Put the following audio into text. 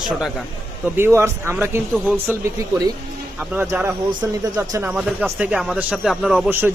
টাকা। তো ভিউয়ার্স, আমরা কিন্তু হোলসেল বিক্রি করি। আপনারা যারা হোলসেল নিতে চাচ্ছেন আমাদের কাছ থেকে, আমাদের সাথে আপনারা অবশ্যই।